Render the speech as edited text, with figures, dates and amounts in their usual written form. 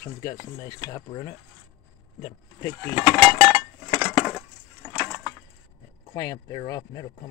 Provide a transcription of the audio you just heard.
This one's got some nice copper in it. Gotta pick these clamp there off and it'll come.